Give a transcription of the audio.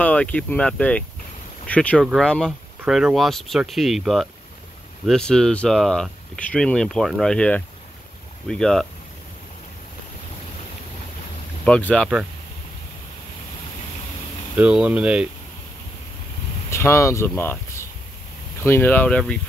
How I keep them at bay. Trichogramma, predator wasps are key, but this is extremely important right here. We got bug zapper. It'll eliminate tons of moths. Clean it out every